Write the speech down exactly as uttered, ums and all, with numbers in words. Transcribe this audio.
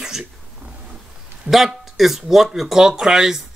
That is what we call Christ.